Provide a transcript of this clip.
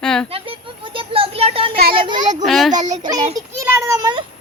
നമ്മളിപ്പോ പുതിയ ബ്ലോഗിലോട്ട് വന്നിരിക്കുകയാണ്. ഇടുക്കിയിലാണ് നമ്മൾ.